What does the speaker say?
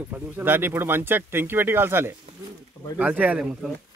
దాన్ని ఇప్పుడు మంచిగా టెంకి పెట్టి కాల్చాలి. కాల్చేయాలి మొత్తం.